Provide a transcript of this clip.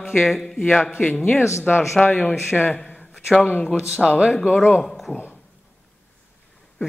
Jakie nie zdarzają się w ciągu całego roku.